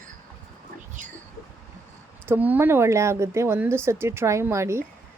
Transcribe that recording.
ತುಂಬಾ ಒಳ್ಳೆ ಆಗುತ್ತೆ, ಒಂದು ಸತಿ ಟ್ರೈ ಮಾಡಿ.